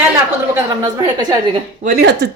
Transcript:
ಎಲ್ಲ ಹಾಕೊಂಡಿರ್ಬೇಕಂದ್ರ ನಮ್ಮ ನಜ್ಮ ಹೇಳಿ ಕಷಾಡ್ರಿ. ಈಗ ಒಲಿ ಹಚ್ಚ.